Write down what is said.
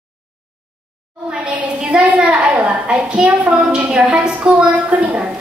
My name is Designer Ayla. I came from Junior High School in Kuningan.